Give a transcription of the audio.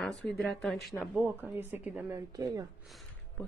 Passo hidratante na boca, esse aqui da Mary Kay, ó.